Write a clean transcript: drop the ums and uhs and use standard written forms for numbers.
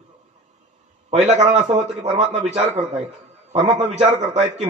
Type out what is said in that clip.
पहिलं कारण असं होतं की परमात्मा विचार करतायत, परमात्मा विचार करतायत की.